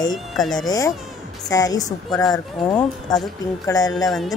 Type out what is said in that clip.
Light colour saree சூப்பராக இருக்கும். அதுவும் பிங்க் கலரில் வந்து.